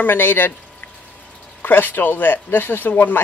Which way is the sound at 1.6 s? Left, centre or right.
Left.